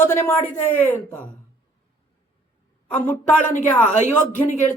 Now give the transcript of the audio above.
ಮಾಡಿದೆ ಅಂತ ಆ ಮುಟ್ಟಾಳನಿಗೆ, ಆ ಅಯೋಗ್ಯನಿಗೆ.